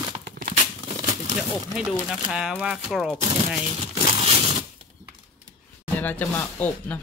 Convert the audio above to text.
เดี๋ยวจะอบให้ดูนะคะว่ากรอบยังไง เดี๋ยวเราจะมาอบนะ